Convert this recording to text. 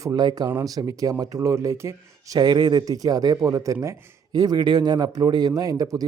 ഫുള്ളായി കാണാൻ ശ്രമിക്കുക, മറ്റുള്ളവരിലേക്ക് ഷെയർ ചെയ്തെത്തിക്കുക. അതേപോലെ തന്നെ ഈ വീഡിയോ ഞാൻ അപ്ലോഡ് ചെയ്യുന്ന എന്റെ പുതിയ